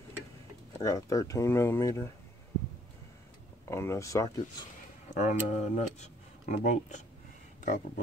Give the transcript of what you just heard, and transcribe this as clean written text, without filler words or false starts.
I got a 13 millimeter on the sockets, or on the nuts, on the bolts, copper bolts.